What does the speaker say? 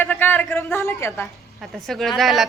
कार्यक्रम झाला की आता. आता सगळं झालं.